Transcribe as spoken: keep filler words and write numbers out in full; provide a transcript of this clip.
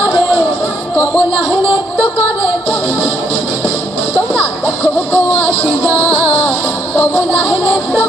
রে, কমলা নৃত্য করে। তোমরা দেখো গো আসিয়া, কমলা নৃত্য।